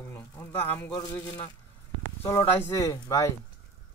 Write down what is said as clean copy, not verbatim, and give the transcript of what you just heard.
এখন তো আমগর দেখি না চলত আইছে ভাই।